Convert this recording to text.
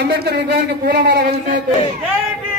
అంబేద్కర్ విగ్రహానికి పూలమాల వేసి.